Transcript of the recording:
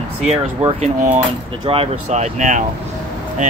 Sierra's working on the driver's side now.